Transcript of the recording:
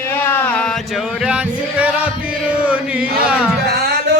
84 फेरा फिरून या.